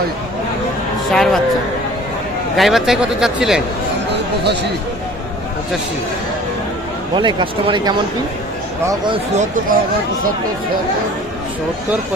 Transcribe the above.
ষাঁড় বাচ্চা। গাই বাচ্চায় কত চাচ্ছিলেন? 85। 85। বলে কাস্টমারে কেমন কি? 74, 75, 76। 70।